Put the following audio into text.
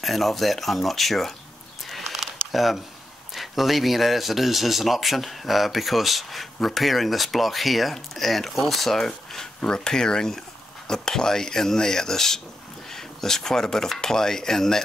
And of that, I'm not sure. Leaving it as it is is an option, because repairing this block here and also repairing the play in there, there's quite a bit of play in that.